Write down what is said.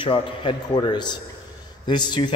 Truck headquarters. This